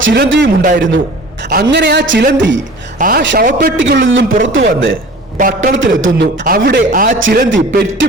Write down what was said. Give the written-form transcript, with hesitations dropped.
ചിലന്തിയും ഉണ്ടായിരുന്നു. അങ്ങനെ ആ ചിലന്തി ആ ശവപ്പെട്ടിക്കുള്ളിൽ നിന്നും പുറത്തു വന്ന് പട്ടണത്തിലെത്തുന്നു. അവിടെ ആ ചിലന്തി പെറ്റു.